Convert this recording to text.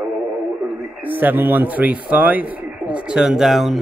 7135. Let's turn down